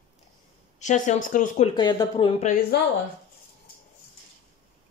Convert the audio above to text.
Сейчас я вам скажу, сколько я до пройм провязала.